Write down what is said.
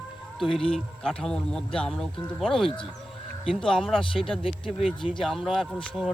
তৈরি কাঠামোর মধ্যে আমরাও কিন্তু বড় হয়েছি। কিন্তু আমরা সেটা দেখতে পেয়েছি যে আমরা এখন শহর।